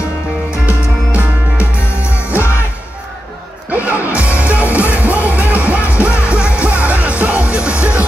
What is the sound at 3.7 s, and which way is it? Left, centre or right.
Music, right.